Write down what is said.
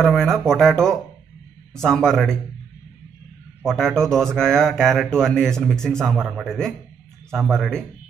Potato sambar ready. Potato, దోసకాయ, carrot అన్నీ వేసిన మిక్సింగ్ సాంబార్ అనమాట. ఇది సాంబార్ రెడీ.